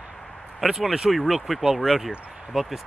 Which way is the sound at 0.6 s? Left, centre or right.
Centre.